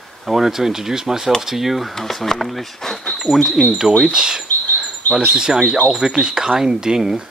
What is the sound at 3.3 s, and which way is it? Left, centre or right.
Speech, centre.